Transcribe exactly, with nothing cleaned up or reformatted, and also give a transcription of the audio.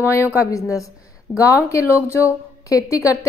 दवाइयों का बिजनेस। गांव के लोग जो खेती करते।